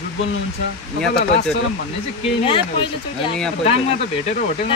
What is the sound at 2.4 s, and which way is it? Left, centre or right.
Speech, centre.